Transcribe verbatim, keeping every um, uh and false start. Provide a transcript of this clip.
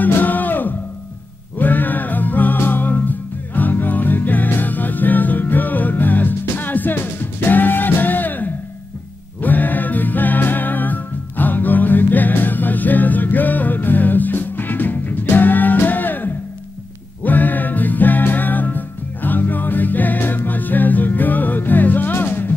Know where I'm from. I'm gonna get my shares of goodness. I said, get it when you can. I'm gonna get my shares of goodness. Get it when you can. I'm gonna get my shares of goodness. Oh.